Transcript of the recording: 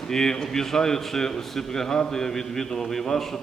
І об'їжджаючи усі бригади, я відвідував і вашу.